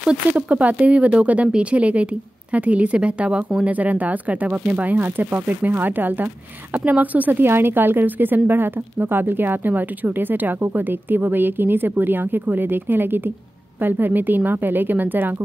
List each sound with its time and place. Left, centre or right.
0.3 s a woman's voice: right
0.6 s a woman's voice: right
7.4 s a woman's voice: right